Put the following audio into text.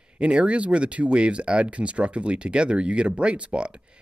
In areas where the two waves add constructively together, you get a bright spot.